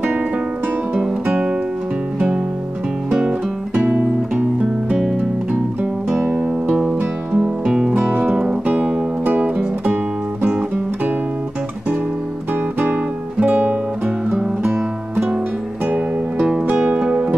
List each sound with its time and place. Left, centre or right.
2.1 s music: right
6.2 s music: right
7.3 s music: centre; by 9.5 s right
12.9 s music: right
14.6 s music: right
16.7 s music: right